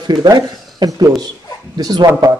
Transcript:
Feedback and close. This is one part.